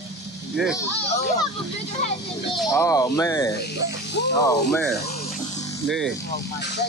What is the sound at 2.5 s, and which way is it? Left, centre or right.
Speech, centre.